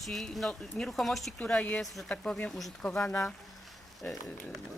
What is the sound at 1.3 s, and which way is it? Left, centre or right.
Speech, centre.